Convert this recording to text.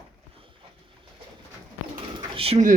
Şimdi.